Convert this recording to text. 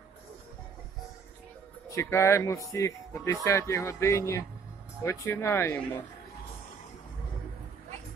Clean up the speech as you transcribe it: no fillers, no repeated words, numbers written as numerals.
Чекаємо всіх о 10 годині. Починаємо.